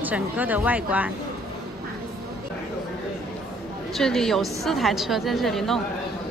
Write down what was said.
整个的外观。这里有4台车在这里弄。